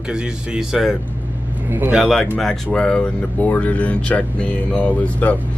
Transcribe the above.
Because he said I like Maxwell and the border didn't check me and all this stuff.